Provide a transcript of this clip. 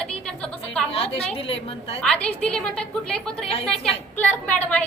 कधी त्यांचं तसं काम होत नाही. आदेश दिले म्हणतायत. आदेश दिले म्हणतात, कुठलंही पत्र येत नाही. त्या क्लर्क मॅडम आहेत.